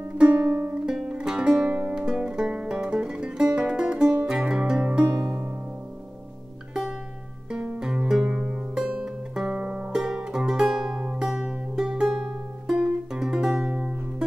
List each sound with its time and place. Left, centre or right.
0.2 s music: centre
4.8 s music: right
7.8 s music: centre